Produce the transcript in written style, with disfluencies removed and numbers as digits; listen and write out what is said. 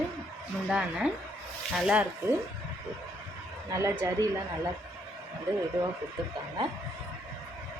முந்தானை நல்லாயிருக்கு. நல்லா ஜரிலாம் நல்லா வந்து இதுவாக கொடுத்துருக்காங்க.